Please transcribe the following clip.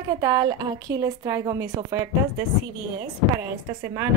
¿Qué tal? Aquí les traigo mis ofertas de CVS para esta semana.